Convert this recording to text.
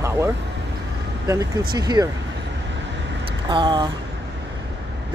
Tower. Then you can see here.